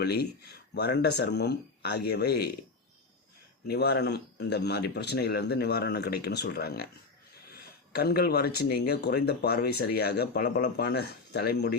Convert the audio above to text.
வலி, வறண்ட சருமம் ஆகியவை நிவாரணம், இந்த மாதிரி பிரச்சனைகள்லேருந்து நிவாரணம் கிடைக்குன்னு சொல்கிறாங்க. கண்கள் வறட்சி நீங்க, குறைந்த பார்வை சரியாக, பளபளப்பான தலைமுடி.